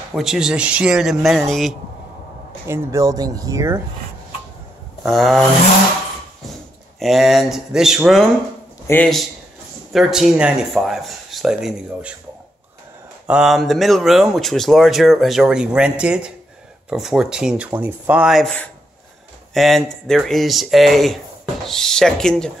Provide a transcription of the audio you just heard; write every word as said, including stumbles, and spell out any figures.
Which is a shared amenity in the building here. Um, and this room is thirteen ninety-five, slightly negotiable. Um, the middle room, which was larger, has already rented for fourteen twenty-five. And there is a second